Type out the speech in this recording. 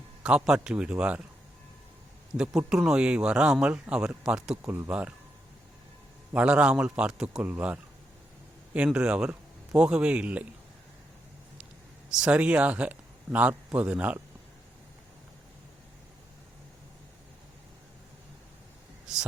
காப்பாற்றி விடுவார், இந்த புற்றுநோயை வராமல் அவர் பார்த்து கொள்வார், வளராமல் பார்த்து கொள்வார் என்று அவர் போகவே இல்லை. சரியாக 40 நாள்.